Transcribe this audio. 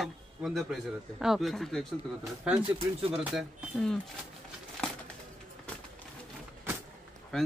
ಒಂದೇ ಪ್ರೈಸ್ ಇರುತ್ತೆ. 2XL 2XL ತಗೋತಾರೆ. ಫ್ಯಾನ್ಸಿ ಪ್ರಿಂಟ್ಸು ಬರುತ್ತೆ.